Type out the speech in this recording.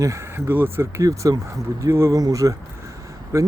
Білоцерківцем Буділовим уже.